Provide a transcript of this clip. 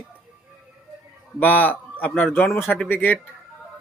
বা আপনার জন্ম সার্টিফিকেট।